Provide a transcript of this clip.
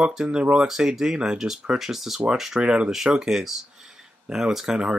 Walked in the Rolex AD and I just purchased this watch straight out of the showcase. Now it's kind of hard.